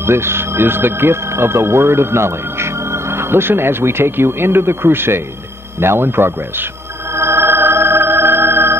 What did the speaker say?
This is the gift of the Word of Knowledge. Listen as we take you into the crusade, now in progress.